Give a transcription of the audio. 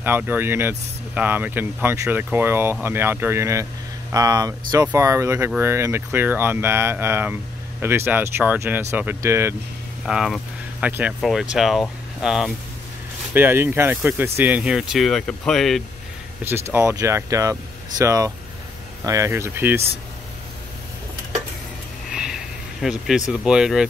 Outdoor units, it can puncture the coil on the outdoor unit. So far, we look like we're in the clear on that. At least it has charge in it, so if it did, I can't fully tell. But yeah, you can kind of quickly see in here too, like the blade is just all jacked up. So, oh yeah, here's a piece. Here's a piece of the blade right